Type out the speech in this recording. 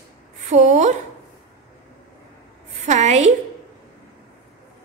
4, 5.